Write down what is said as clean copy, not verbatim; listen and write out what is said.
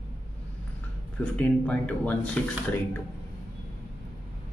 15.1632.